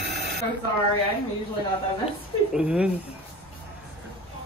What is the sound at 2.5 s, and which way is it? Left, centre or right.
Speech, centre.